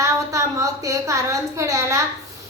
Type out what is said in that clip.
होता. मग ते करंजखेड्याला.